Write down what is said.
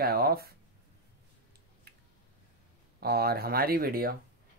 है ऑफ और हमारी वीडियो।